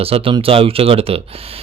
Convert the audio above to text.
तसं तुमचं आयुष्य घडतं.